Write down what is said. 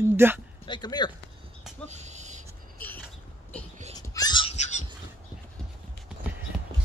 Hey, come here. Look.